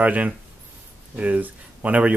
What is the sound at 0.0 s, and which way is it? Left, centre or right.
Speech, right.